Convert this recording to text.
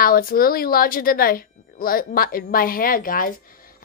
Wow, it's literally larger than my hand, guys.